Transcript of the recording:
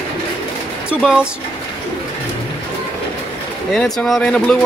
Two balls. And it's another in a blue.